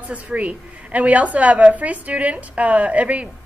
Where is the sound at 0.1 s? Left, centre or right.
Centre.